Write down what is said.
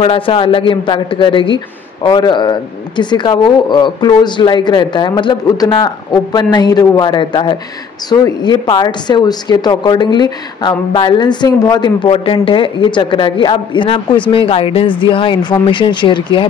थोड़ा सा अलग इम्पैक्ट करेगी और किसी का वो क्लोज लाइक रहता है, मतलब उतना ओपन नहीं हुआ रहता है। सो ये पार्ट्स है उसके, तो अकॉर्डिंगली बैलेंसिंग बहुत इंपॉर्टेंट है ये चक्रा की। अब इसने आपको इसमें गाइडेंस दिया है, इन्फॉर्मेशन शेयर किया है।